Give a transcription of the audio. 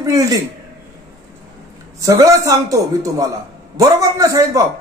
Building सगळं सांगतो मी तुम्हाला, बरोबर ना शाहिद भाऊ?